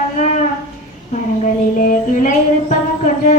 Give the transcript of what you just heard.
மரங்களிலே கிளை இருப்பதும் கொஞ்சம்.